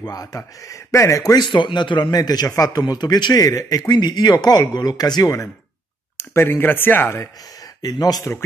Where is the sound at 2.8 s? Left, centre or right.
Left.